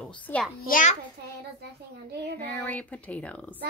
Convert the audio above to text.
Yeah. Yeah. Potatoes dancing under your bed. Hairy potatoes.